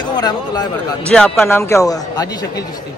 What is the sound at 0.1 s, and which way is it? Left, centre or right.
Speech, centre.